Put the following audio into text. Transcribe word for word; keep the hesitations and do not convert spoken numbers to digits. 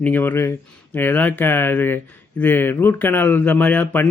நீங்கள் ஒரு ஏதாவது க இது இது ரூட் கனால் இந்த மாதிரியாவது பண்ணி.